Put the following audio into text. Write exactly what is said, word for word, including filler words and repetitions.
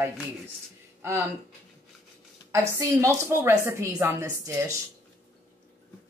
I used. Um, I've seen multiple recipes on this dish.